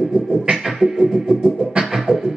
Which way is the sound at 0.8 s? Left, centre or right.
Centre.